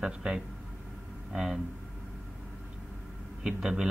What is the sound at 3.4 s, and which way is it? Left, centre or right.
Speech, centre.